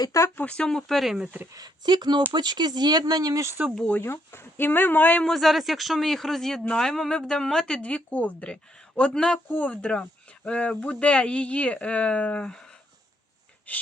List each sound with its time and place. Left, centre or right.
0.4 s speech: centre
1.5 s speech: right
3.8 s speech: left
4.1 s speech: left
5.2 s a man's voice: centre
13.7 s gasp: left